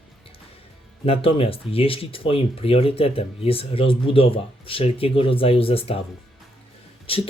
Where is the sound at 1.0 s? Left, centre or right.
Left.